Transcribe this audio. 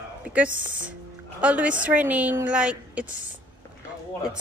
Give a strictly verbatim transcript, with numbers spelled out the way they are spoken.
Because always raining, like it's it's.